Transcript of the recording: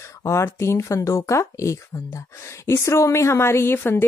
और 3 फंदों का एक फंदा। इस रो में हमारे ये फंदे।